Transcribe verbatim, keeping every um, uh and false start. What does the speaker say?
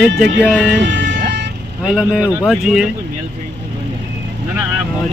એ જ જગ્યાએ હાલ અમે ઊભા છીએ. ના ના.